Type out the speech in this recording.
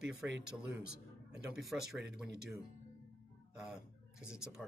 Be afraid to lose, and don't be frustrated when you do, because it's a part.